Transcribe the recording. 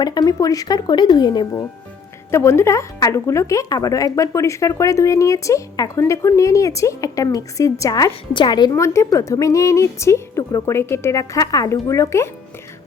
আমি পরিষ্কার করে ধুয়ে নেব। তো বন্ধুরা, আলুগুলোকে আবারও একবার পরিষ্কার করে ধুয়ে নিয়েছি। এখন দেখুন, নিয়ে নিয়েছি একটা মিক্সির জার। জারের মধ্যে প্রথমে নিয়ে নিচ্ছি টুকরো করে কেটে রাখা আলুগুলোকে।